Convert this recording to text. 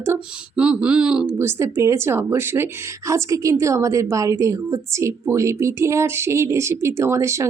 তো? হুম হুম বুঝতে পেরেছো অবশ্যই। আজকে কিন্তু আমাদের বাড়িতে হচ্ছে পুলি পিঠে, আর সেই রেসিপি তোমাদের সঙ্গে।